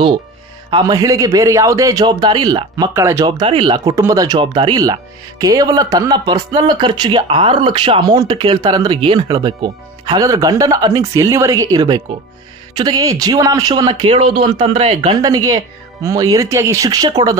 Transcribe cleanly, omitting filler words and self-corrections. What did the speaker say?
ಆ ಮಹಿಳೆಗೆ ಬೇರೆ ಯಾವುದೇ ಜವಾಬ್ದಾರಿ ಇಲ್ಲ, ಮಕ್ಕಳ ಜವಾಬ್ದಾರಿ ಇಲ್ಲ, ಕುಟುಂಬದ ಜವಾಬ್ದಾರಿ ಇಲ್ಲ. ಕೇವಲ ತನ್ನ ಪರ್ಸನಲ್ ಖರ್ಚಿಗೆ 6 ಲಕ್ಷ ಅಮೌಂಟ್ ಕೇಳ್ತಾರೆ ಅಂದ್ರೆ ಏನ್ ಹೇಳಬೇಕು? ಹಾಗಾದ್ರೆ ಗಂಡನ ಅರ್ನಿಂಗ್ಸ್ ಎಲ್ಲಿವರೆಗೆ ಇರಬೇಕು? ಜೊತೆಗೆ ಜೀವನಾಂಶವನ್ನ ಕೇಳೋದು ಅಂತಂದ್ರೆ ಗಂಡನಿಗೆ ಈ ರೀತಿಯಾಗಿ ಶಿಕ್ಷೆ ಕೊಡೋದು.